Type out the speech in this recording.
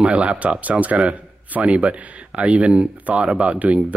My laptop. Sounds kind of funny, but I even thought about doing